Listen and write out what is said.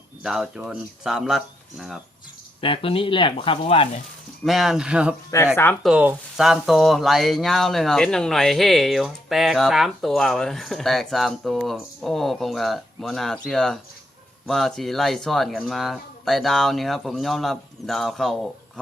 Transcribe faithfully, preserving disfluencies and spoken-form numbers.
ดาวโจรสามรัฐนะครับ แตกตัวนี้แรกบ่ครับเมื่อวานเนี่ย แม่นครับ แตกสามตัว สามตัวไหลยาวเลยครับ เห็นหน่อยๆเฮ่อยู่ แตก ครับ สามตัว แตกสามตัว โอ้ผมก็บ่น่าเชื่อว่าสีไล่ซ่อนกันมา แต่ดาวนี่ครับ ผมยอมรับดาวเข้า